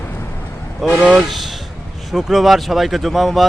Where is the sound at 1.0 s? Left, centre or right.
Centre.